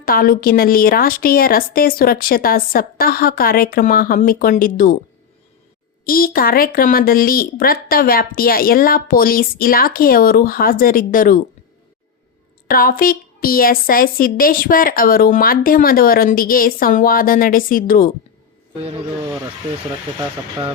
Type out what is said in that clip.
ತಾಲೂಕಿನಲ್ಲಿ ರಾಷ್ಟ್ರೀಯ ರಸ್ತೆ ಸುರಕ್ಷತಾ ಸಪ್ತಾಹ ಕಾರ್ಯಕ್ರಮ ಹಮ್ಮಿಕೊಂಡಿದ್ದು, ಈ ಕಾರ್ಯಕ್ರಮದಲ್ಲಿ ವೃತ್ತ ವ್ಯಾಪ್ತಿಯ ಎಲ್ಲ ಪೊಲೀಸ್ ಇಲಾಖೆಯವರು ಹಾಜರಿದ್ದರು. ಟ್ರಾಫಿಕ್ ಪಿಎಸ್ಐ ಸಿದ್ದೇಶ್ವರ್ ಅವರು ಮಾಧ್ಯಮದವರೊಂದಿಗೆ ಸಂವಾದ ನಡೆಸಿದರು. ಏನಿದು ರಸ್ತೆ ಸುರಕ್ಷತಾ ಸಪ್ತಾಹ.